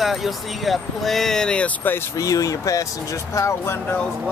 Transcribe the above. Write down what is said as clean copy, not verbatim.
You'll see you got plenty of space for you and your passengers. Power windows,